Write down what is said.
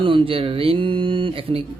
নুন জের রিন, এখানে।